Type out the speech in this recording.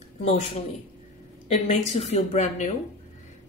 Emotionally. It makes you feel brand new.